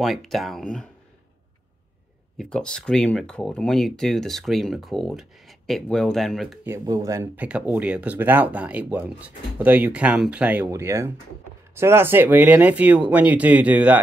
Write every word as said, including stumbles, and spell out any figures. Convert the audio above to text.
Wipe down, you've got screen record, and when you do the screen record, it will then it will then pick up audio, because without that it won't, although you can play audio. So that's it really. And if you when you do do that,